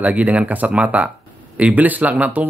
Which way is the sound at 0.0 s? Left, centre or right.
Right.